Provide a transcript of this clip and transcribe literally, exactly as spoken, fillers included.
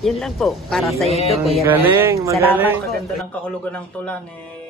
Yun lang po para sa ito, Kuya. Galing, magaling. Salamat po. Napakaganda ng kahulugan ng tula ni.